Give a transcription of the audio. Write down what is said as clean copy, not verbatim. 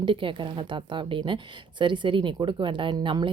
கேட்குறாங்க தாத்தா அப்படின்னு. சரி சரி நீ கொடுக்க வேண்டாம், நம்மளே.